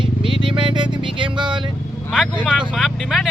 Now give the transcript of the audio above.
మీ demand ఏంది? మీకేం కావాలి? మాకు మా డిమాండ్.